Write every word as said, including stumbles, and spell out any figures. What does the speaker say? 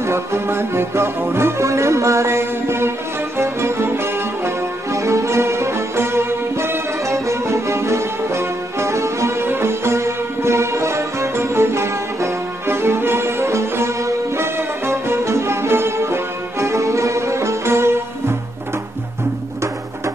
Kuma diga onu kule mare.